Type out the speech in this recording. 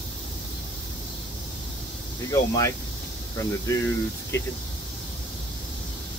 Here you go, Mike, from the Dude's Kitchen.